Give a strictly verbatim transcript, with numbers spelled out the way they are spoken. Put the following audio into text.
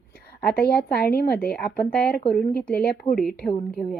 आता या चाळणीमध्ये आपण तयार करून घेतलेल्या फोडी ठेवून घेऊया.